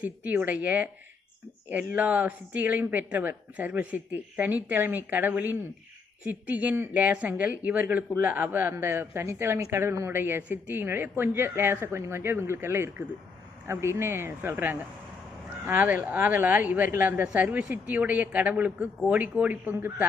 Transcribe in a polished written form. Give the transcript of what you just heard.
சித்தியுடைய எல்லா சித்திகளையும் பெற்றவர் சர்வ சித்தி. தனித்தலைமை கடவுளின் சித்தியின் லேசங்கள் இவர்களுக்குள்ள அந்த தனித்தலைமை கடவுளினுடைய சித்தியினுடைய கொஞ்சம் லேச கொஞ்சம் கொஞ்சம் இவங்களுக்கெல்லாம் இருக்குது அப்படின்னு சொல்கிறாங்க. ஆதலால் இவர்கள் அந்த சர்வ சித்தியுடைய கடவுளுக்கு கோடி கோடி பங்கு.